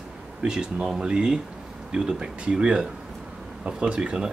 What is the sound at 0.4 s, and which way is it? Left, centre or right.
Speech, centre.